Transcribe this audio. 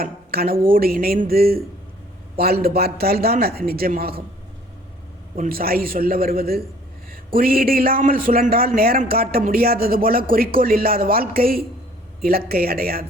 கனவோடு இணைந்து வாழ்ந்து பார்த்தால்தான் அது நிஜமாகும். உன் சாயி சொல்ல வருவது, குறியீடு இல்லாமல் சுழன்றால் நேரம் காட்ட முடியாதது போல குறிக்கோள் இல்லாத வாழ்க்கை இலக்கை அடையாது.